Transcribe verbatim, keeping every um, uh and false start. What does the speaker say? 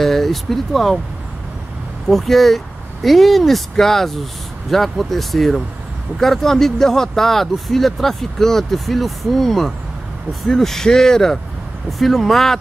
Espiritual. Porque N casos já aconteceram. O cara tem um amigo derrotado, o filho é traficante, o filho fuma, o filho cheira, o filho mata.